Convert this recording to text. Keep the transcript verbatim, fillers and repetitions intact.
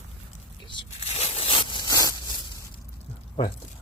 Right.